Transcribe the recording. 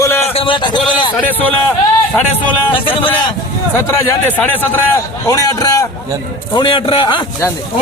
16, 16, 16.5, 16.5, 17, 17 जान दे, 17.5, 17.75, 18.75, हाँ?